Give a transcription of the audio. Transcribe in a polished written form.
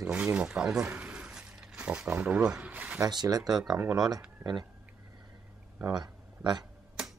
Thì cũng như một cổng thôi, một cổng đủ rồi. Đây, selector cổng của nó đây, đây này. Rồi, đây.